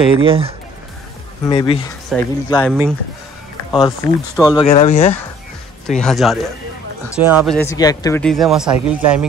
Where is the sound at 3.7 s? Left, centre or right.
Centre.